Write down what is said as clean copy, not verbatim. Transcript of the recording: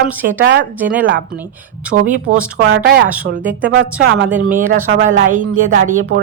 সেটা জেনে লাভ নেই, ছবি পোস্ট করাটাই আসল। দেখতে পাচ্ছ আমাদের মেয়েরা সবাই লাইন দিয়ে দাঁড়িয়ে পড়ে।